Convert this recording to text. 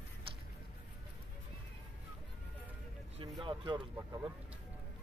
Şimdi atıyoruz bakalım.